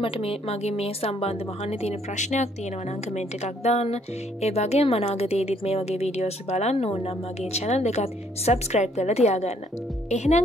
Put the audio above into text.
මට මගේ මේ සම්බන්ධව අහන්න තියෙන ප්‍රශ්නයක් තියෙනවා නම් කමෙන්ට් එකක් දාන්න. ඒ වගේම අනාගතයේදීත් මේ වගේ වීඩියෝස් බලන්න ඕන නම් මගේ channel එකත් subscribe කරලා තියාගන්න. එහෙනම්.